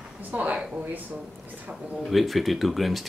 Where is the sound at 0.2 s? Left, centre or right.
Right.